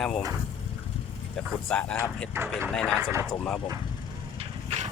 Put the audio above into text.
ครับผม จะขุดสระนะครับเฮ็ดเป็นในนาส่วนผสมนะครับผม